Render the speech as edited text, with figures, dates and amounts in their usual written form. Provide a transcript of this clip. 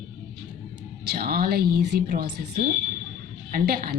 చాలా easy process. అంటే.